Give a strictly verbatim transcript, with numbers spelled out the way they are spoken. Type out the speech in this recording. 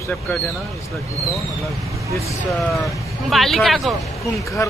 Subscribe कर देना इस लड़की को, मतलब इस बालिका को। खूंखार।